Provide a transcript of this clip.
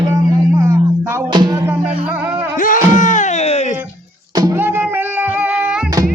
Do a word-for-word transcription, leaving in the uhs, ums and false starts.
அம்மா, நான் உலகமெல்லாம் ஏய்! உலகமெல்லாம்.